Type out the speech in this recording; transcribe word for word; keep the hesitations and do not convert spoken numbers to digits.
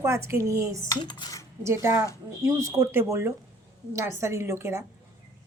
আজকে নিয়ে এসেছি, যেটা ইউজ করতে বললো নার্সারির লোকেরা।